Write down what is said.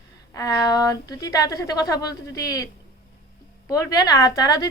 যদি তাদের সাথে কথা বলতে যদি বলবেন, আর যারা যদি